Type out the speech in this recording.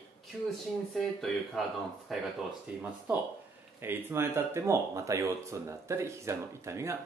求心性という体の使い方をしていますと、いつまでたってもまた腰痛になったり膝の痛みが。